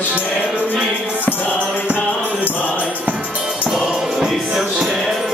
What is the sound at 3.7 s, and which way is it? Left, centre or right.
Music, centre.